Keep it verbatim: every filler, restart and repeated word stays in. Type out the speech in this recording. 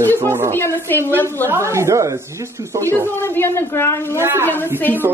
He just wants to be on the same level as us. He does. He's just too social. He doesn't want to be on the ground. He wants to be on the same.